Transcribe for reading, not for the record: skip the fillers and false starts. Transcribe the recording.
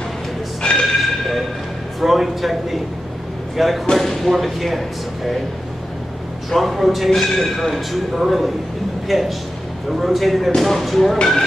In this case, okay? Throwing technique. You got to correct poor mechanics, okay? Trunk rotation occurring too early in the pitch. They're rotating their trunk too early.